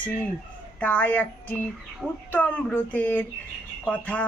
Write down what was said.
তাই একটি উত্তম ব্রতের কথা।